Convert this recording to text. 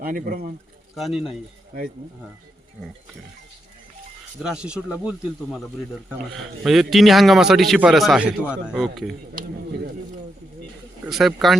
आणि प्रमाण? कानी नाही. नाहीत ना? हा. ओके. ग्रासी शूटला बोलतील तुम्हाला ब्रीडर कामासाठी. म्हणजे तिन्ही हंगामासाठी शिफारस आहे. ओके साहेब. कांड.